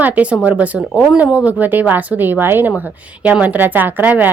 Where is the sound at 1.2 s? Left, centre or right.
Right.